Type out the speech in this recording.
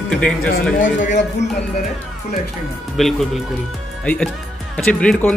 इतनी डेंजरस लग रही है। वगैरह फुल अंदर है, फुल एक्सट्रीम है। बिल्कुल बिल्कुल। अच्छा ब्रीड कौन?